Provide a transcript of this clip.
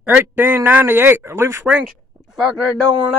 1898 leaf springs? What the fuck are they doing?